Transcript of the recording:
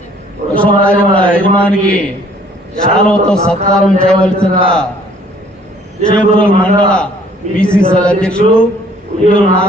వృషభరాజముల యజమానికి శాలువతో సత్కారం చేయవలసిందిగా చేబ్రోలు మండల బీసీసీఎల్ అధ్యక్షులు ఉయ్యూరు.